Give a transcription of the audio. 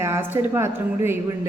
Last ഒരു പാത്രം കൂടി ഒഴിവുണ്ട്.